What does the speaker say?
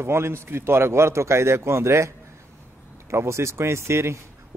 Vamos ali no escritório agora trocar ideia com o André, pra vocês conhecerem.